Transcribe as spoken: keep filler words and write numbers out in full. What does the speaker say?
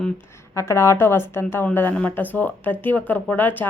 అక్కడ ఆటో వసతి అంతా ఉండదన్నమాట. సో ప్రతి ఒక్కరు కూడా చాలా.